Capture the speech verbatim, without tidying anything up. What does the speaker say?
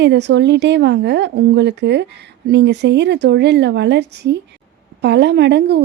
இதை சொல்லிகிட்டே வாங்க. உங்களுக்கு நீங்கள் செய்கிற தொழிலில் வளர்ச்சி பல மடங்கு.